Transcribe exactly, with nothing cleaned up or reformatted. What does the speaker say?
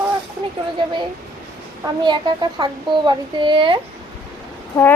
এক্ষুনি চলে যাবে, আমি একা একা থাকবো বাড়িতে। হ্যাঁ।